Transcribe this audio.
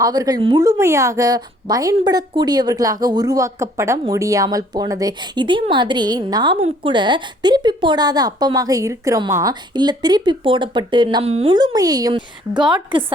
அவர்கள் முழுமையாக பயன்படக்கூடியவர்களாக உருவாக்கப்பட முடியாமல் போனது. இதே மாதிரி நாமும் கூட திருப்பி போடாத அப்பமாக இருக்கிறோமா, இல்லை திருப்பி போடப்பட்டு நம் முழுமையையும் காட்க்கு?